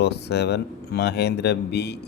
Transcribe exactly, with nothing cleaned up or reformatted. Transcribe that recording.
Seven Mahindra B.